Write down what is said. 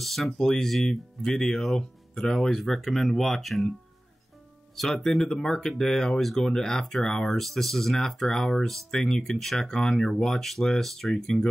Simple, easy video that I always recommend watching. So at the end of the market day, I always go into after hours. This is an after hours thing you can check on your watch list, or you can go